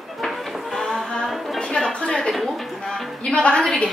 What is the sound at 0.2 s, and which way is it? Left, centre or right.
Music, centre.